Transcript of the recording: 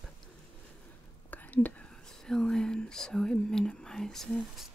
Kind of fill in so it minimizes.